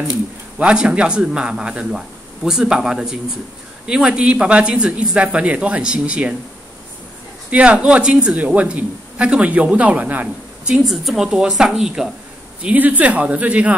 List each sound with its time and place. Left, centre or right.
0.6 s speech: centre
7.5 s speech: centre
10.8 s speech: centre
12.6 s speech: right